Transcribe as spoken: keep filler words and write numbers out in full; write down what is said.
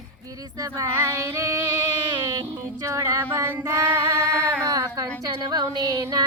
ગિરીશભાઈ રે હિંચોડા બંધાવા કંચન વહુને.